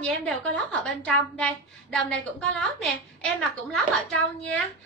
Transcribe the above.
Em đều có lót ở bên trong. Đây, đầm này cũng có lót nè, em mặc cũng lót ở trong nha.